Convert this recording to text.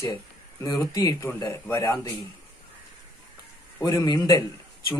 നിർത്തിയിട്ടുണ്ട് വരാന്തയിൽ. ഒരു മിണ്ടൽ.